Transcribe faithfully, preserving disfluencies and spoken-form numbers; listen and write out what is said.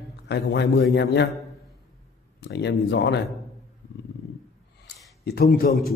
hai không hai mươi anh em nhé. Anh em nhìn rõ này. Thì thông thường chủ